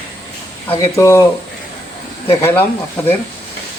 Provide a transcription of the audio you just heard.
আগে তো দেখাইলাম আপনাদের।